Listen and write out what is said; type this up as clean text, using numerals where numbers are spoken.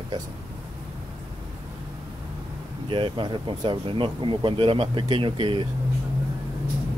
Casa. Ya es más responsable, no es como cuando era más pequeño que.